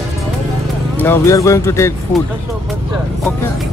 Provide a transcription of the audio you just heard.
Now we are going to take food. Okay.